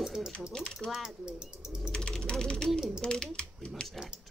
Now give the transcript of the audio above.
Is there trouble? Gladly. Are we being invaded? We must act.